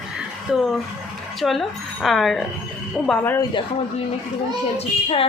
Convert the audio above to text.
তো চলো, আর ও বাবার ওই দেখো আমার দুই মেয়ে কীরকম খেলছে। হ্যাঁ।